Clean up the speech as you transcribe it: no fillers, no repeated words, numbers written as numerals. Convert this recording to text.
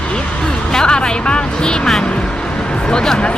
แล้วอะไรบ้างที่มัน ลดหย่อนภาษี